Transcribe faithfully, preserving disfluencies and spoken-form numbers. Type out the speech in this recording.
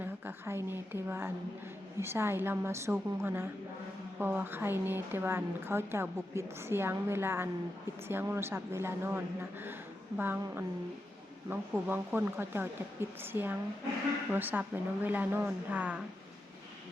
ก็ไคแหน่ที่ว่า อั่น พี่ชายเลามาส่งหั้นนะ เพราะว่าไคแหน่แต่ว่า อั่น เขาเจ้าบ่ปิดเสียงเวลา อั่น ปิดเสียงโทรศัพท์เวลานอนนะ บาง อั่น บางผู้บางคนเขาเจ้าจะปิดเสียงโทรศัพท์ไว้เนาะเวลานอน ถ้า